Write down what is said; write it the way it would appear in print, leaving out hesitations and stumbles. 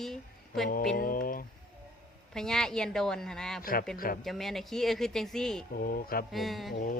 เพิ่นเป็น โอ้ พญาเอียนดอนหั้นนะเพิ่นเป็นลูกเจ้าแม่นาคีเออคือจังซี่ โอ้ครับผม เออ โอ้